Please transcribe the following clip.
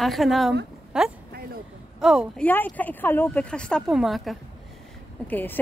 Aangenaam. Wat? Ga je lopen? Oh, ja, ik ga lopen. Ik ga stappen maken. Oké.